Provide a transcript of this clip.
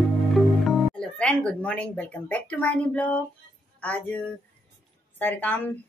Hello friend, good morning, welcome back to my new blog. आज सारे काम।